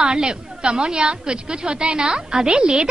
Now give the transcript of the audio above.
ఆడలేవు. Come on yeah, కుచ్ కుచ్ హోతాయనా? అదే లేదు.